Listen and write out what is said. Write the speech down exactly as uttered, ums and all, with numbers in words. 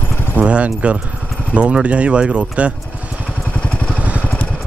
भयंकर। दो मिनट यहीं बाइक रोकते हैं।